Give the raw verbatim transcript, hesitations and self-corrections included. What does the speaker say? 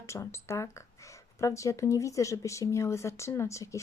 Zacząć, tak? Wprawdzie ja tu nie widzę, żeby się miały zaczynać jakieś